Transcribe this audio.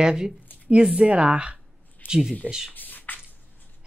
E zerar dívidas.